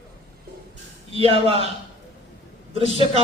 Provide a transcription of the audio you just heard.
ಯಾವ ದೃಶ್ಯ.